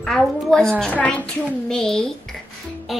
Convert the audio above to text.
I was trying to make.